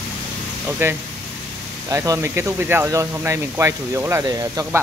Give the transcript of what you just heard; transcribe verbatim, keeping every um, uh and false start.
Ok. Đấy thôi mình kết thúc video rồi. Hôm nay mình quay chủ yếu là để cho các bạn.